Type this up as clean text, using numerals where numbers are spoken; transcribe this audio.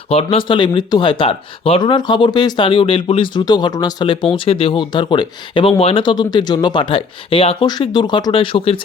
ঘটনাস্থলে মৃত্যু হয় তার। ঘটনার খবর পেয়ে স্থানীয় রেল পুলিশ দ্রুত ঘটনাস্থলে পৌঁছে দেহ উদ্ধার করে এবং ময়নাতদন্তের জন্য পাঠায়। এই আকস্মিক দুর্ঘটনায় শোকের